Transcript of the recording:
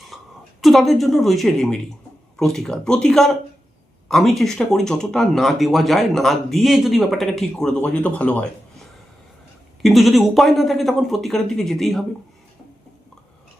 তো তাদের জন্য রয়েছে রেমেডি, প্রতিকার। প্রতিকার আমি চেষ্টা করি যতটা না দেওয়া যায়, না দিয়ে যদি ব্যাপারটাকে ঠিক করে দেওয়া যায় তো ভালো হয়, কিন্তু যদি উপায় না থাকে তখন প্রতিকারের দিকে যেতেই হবে।